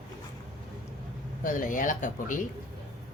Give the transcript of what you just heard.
இப்போ அதில் ஏலக்காய் பொடி.